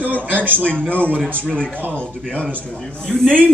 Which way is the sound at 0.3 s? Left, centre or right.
Right.